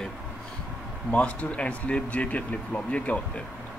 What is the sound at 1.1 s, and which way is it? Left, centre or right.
Speech, left.